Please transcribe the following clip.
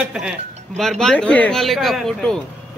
बर्बाद होने वाले का फोटो।